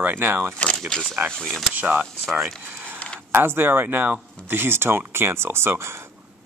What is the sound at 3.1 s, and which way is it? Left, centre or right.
Speech, right.